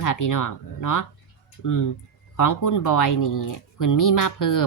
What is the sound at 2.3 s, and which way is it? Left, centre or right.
A woman's voice, left.